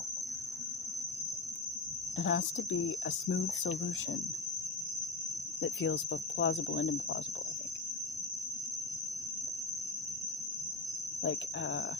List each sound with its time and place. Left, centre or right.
2.1 s speech: left
5.6 s speech: left
11.2 s speech: left